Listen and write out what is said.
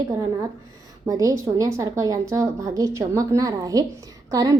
ग्रहणामध्ये सोन्यासारखं यांचं भाग्य चमकणार आहे, कारण.